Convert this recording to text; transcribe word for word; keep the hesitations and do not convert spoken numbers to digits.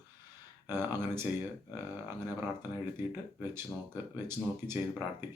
അങ്ങനെ ചെയ്യുക. അങ്ങനെ പ്രാർത്ഥന എഴുതിയിട്ട് വെച്ച് നോക്ക്, വെച്ച് നോക്കി ചെയ്ത് പ്രാർത്ഥിക്കുക.